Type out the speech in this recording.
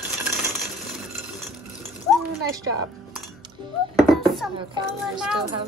Oh, nice job. Okay, we still have